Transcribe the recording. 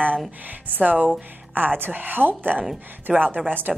So to help them throughout the rest of